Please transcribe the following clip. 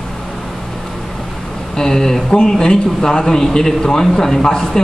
É comumente usado em eletrônica em baixa